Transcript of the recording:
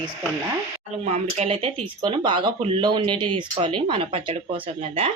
తీసుకున్నా. 4 మామిడికాయలు అయితే తీసుకొని బాగా పుల్లో ఉండేవి తీసుకోవాలి మన పచ్చడి కోసం కదా.